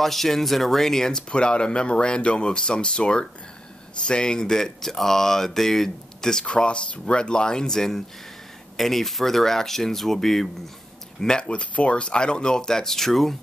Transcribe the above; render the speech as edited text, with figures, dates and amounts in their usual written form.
Russians and Iranians put out a memorandum of some sort saying that this crossed red lines and any further actions will be met with force. I don't know if that's true.